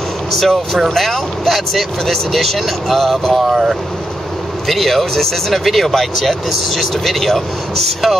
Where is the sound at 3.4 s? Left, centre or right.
Centre.